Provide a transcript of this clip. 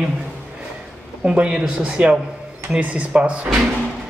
Um banheiro social nesse espaço.